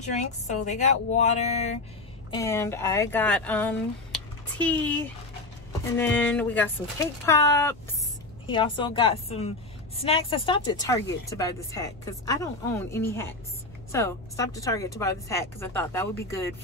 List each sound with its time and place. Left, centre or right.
0.0 s speech: centre
2.3 s speech: centre